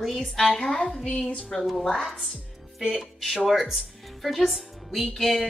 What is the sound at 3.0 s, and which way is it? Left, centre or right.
A woman's voice, centre.